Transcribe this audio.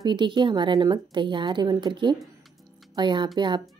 अभी देखिए हमारा नमक तैयार है बन करके। और यहाँ पे आप